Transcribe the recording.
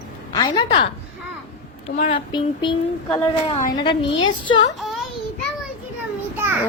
আয়নাটা? হ্যাঁ। তোমার পিঙ্ক পিঙ্ক কালারের আয়নাটা নিয়ে এসছো? এইটা বলছিলাম, এটা।